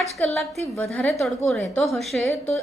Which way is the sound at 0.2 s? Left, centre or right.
Centre.